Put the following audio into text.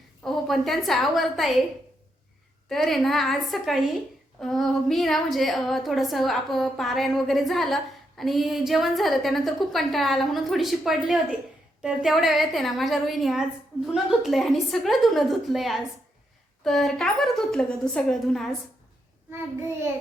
हो, पण त्यांचं आवडत आहे. तर आहे ना, आज सकाळी मी ना म्हणजे थोडंसं पारायण वगैरे झालं आणि जेवण झालं, त्यानंतर खूप कंटाळा आला म्हणून थोडीशी पडले होते. तर तेवढ्या वेळात आहे ना, माझ्या रोहिणी आज धुणं धुतलंय आणि सगळं धुणं धुतलंय आज. तर का बरं धुतलं ग तू सगळं धुणं आज?